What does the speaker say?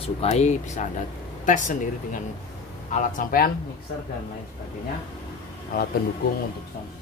Sukai, bisa Anda tes sendiri dengan alat sampean, mixer dan lain sebagainya, alat pendukung untuk sound.